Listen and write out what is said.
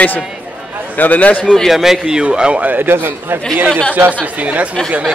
Jason, now the next movie I make of you, it doesn't have to be any of this justice thing. The next movie I make